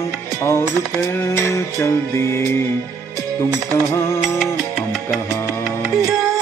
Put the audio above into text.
और फिर चल दिए, तुम कहाँ हम कहाँ।